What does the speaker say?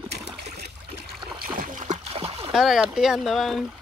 Ahora gateando van.